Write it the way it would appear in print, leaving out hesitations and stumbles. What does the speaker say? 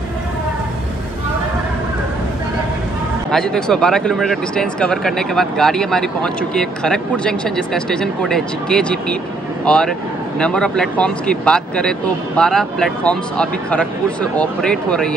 हाँ जी, तो 112 किलोमीटर का डिस्टेंस कवर करने के बाद गाड़ी हमारी पहुंच चुकी है खड़गपुर जंक्शन, जिसका स्टेशन कोड है KGP। और number of platforms की बात करें तो 12 प्लेटफॉर्म्स अभी खड़गपुर से ऑपरेट हो रही।